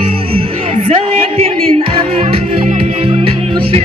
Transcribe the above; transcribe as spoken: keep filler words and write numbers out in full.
Zaleng tin in an.